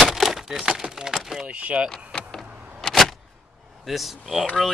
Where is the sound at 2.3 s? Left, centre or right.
Centre.